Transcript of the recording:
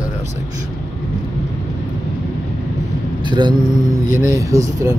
Arsaymış. Tren, yeni hızlı tren.